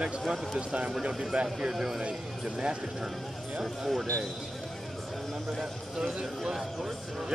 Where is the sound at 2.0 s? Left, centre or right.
Right.